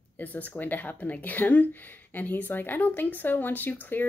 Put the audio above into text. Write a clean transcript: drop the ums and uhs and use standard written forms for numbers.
Is this going to happen again? And he's like, I don't think so. Once you clear